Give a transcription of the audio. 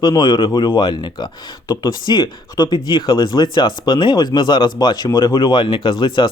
Спиною регулювальника. Тобто всі, хто під'їхали з лиця спини, ось ми зараз бачимо регулювальника з лиця.